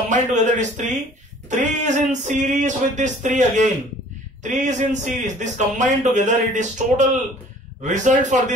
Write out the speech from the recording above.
Combined together it is 3. 3 is in series with this 3 again. 3 is in series. This combined together, it is total result for this.